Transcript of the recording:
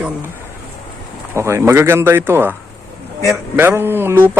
Okay, magaganda ito ah. Merong lupa.